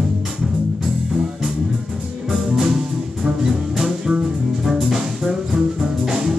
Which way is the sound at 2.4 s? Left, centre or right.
Centre.